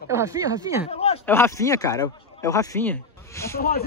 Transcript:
É o Rafinha, o Rafinha? É o Rafinha, cara. É o Rafinha.